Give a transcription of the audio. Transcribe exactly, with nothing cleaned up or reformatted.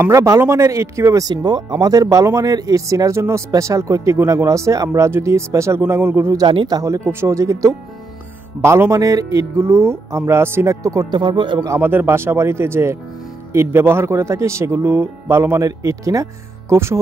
আমরা ভালো মানের ইট কীভাবে চিনব? আমাদের ভালো মানের ইট চেনার জন্য স্পেশাল কয়েকটি গুণাগুণ আছে। আমরা যদি স্পেশাল গুণাগুণগুলো জানি তাহলে খুব সহজে কিন্তু ভালো মানের ইটগুলো আমরা শনাক্ত করতে পারবো এবং আমাদের বাসা বাড়িতে যে ইট ব্যবহার করে থাকি সেগুলো ভালো মানের ইট কিনা খুব সহজ।